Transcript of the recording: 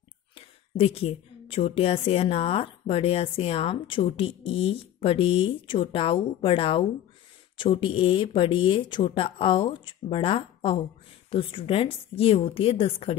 देखिए, छोटे आ से अनार, बड़े आ से आम, छोटी ई, बड़ी ई, छोटा ऊ, बड़ा ऊ, छोटी ए, बड़ी ए, छोटा औ, बड़ा औ। तो स्टूडेंट्स, ये होती है 10 खड़ी।